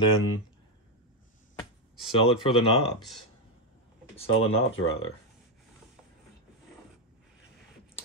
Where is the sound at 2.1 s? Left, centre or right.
Left.